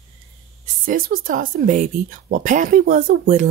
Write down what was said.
Sis was tossing baby while Pappy was a whittling.